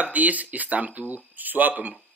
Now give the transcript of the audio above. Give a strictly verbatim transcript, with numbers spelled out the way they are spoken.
This, it's time to swap them.